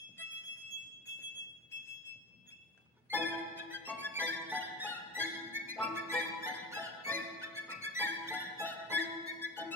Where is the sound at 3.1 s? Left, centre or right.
Left.